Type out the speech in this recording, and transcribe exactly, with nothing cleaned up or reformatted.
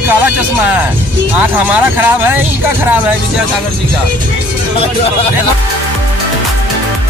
काला चश्मा है, आँख हमारा खराब है, इनका खराब है, विद्यासागर जी का। देखो।